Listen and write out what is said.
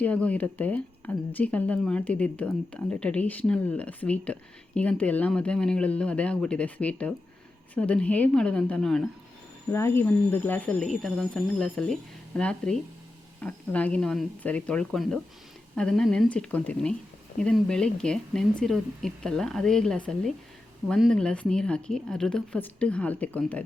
ರುಚಿಯಾಗೂ ಇರುತ್ತೆ. ಅಜ್ಜಿ ಕಾಲದಲ್ಲಿ ಮಾಡ್ತಿದ್ದಿದ್ದು ಅಂತ ಅಂದರೆ ಟ್ರೆಡಿಷ್ನಲ್ ಸ್ವೀಟ್. ಈಗಂತೂ ಎಲ್ಲ ಮದುವೆ ಮನೆಗಳಲ್ಲೂ ಅದೇ ಆಗಿಬಿಟ್ಟಿದೆ ಸ್ವೀಟು. ಸೊ ಅದನ್ನು ಹೇಗೆ ಮಾಡೋದಂತ ನೋಡೋಣ. ರಾಗಿ ಒಂದು ಗ್ಲಾಸಲ್ಲಿ, ಈ ಥರದೊಂದು ಸಣ್ಣ ಗ್ಲಾಸಲ್ಲಿ ರಾತ್ರಿ ರಾಗಿನ ಒಂದು ಸರಿ ತೊಳ್ಕೊಂಡು ಅದನ್ನು ನೆನೆಸಿಟ್ಕೊತಿದ್ದೀನಿ. ಇದನ್ನು ಬೆಳಗ್ಗೆ ನೆನೆಸಿರೋದು ಇತ್ತಲ್ಲ, ಅದೇ ಗ್ಲಾಸಲ್ಲಿ ಒಂದು ಗ್ಲಾಸ್ ನೀರು ಹಾಕಿ ಅದ್ರದ್ದು ಫಸ್ಟ್ ಹಾಲು ತೆಕ್ಕೊತಾ.